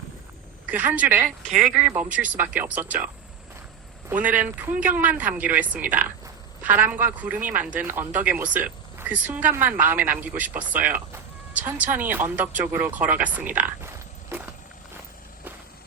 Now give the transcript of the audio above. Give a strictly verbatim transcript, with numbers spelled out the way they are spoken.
그 한 줄에 계획을 멈출 수밖에 없었죠. 오늘은 풍경만 담기로 했습니다. 바람과 구름이 만든 언덕의 모습, 그 순간만 마음에 남기고 싶었어요. 천천히 언덕 쪽으로 걸어갔습니다.